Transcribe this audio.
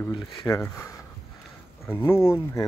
Will have a noon.